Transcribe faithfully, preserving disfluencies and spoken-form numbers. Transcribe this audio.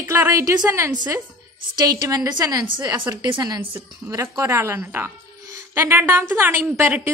Declarative sentence, statement sentence, assertive sentence, ഇവരൊക്കെ ഒരാളാണ് കേട്ടോ. Then രണ്ടാമത്തതാണ് imperative.